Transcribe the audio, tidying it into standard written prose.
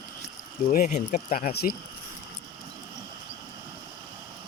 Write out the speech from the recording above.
ดูให้เห็นกับตาสิ